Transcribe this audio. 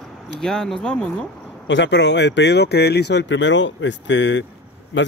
Y ya nos vamos, ¿no? O sea, pero el pedido que él hizo el primero, más